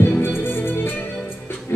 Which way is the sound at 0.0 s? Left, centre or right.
Left.